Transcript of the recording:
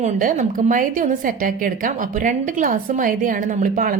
കൊണ്ട് നമുക്ക് മൈദ ഒന്ന് സെറ്റാക്കി എടുക്കാം. അപ്പോൾ 2 ഗ്ലാസ് മൈദയാണ് നമ്മളിപ്പോൾ.